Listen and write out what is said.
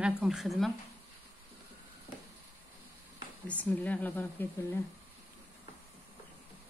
معكم الخدمة. بسم الله على بركة الله.